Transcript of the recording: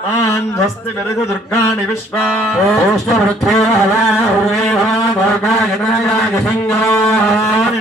స్వస్తి విరజ దుర్గాణి విశ్వా.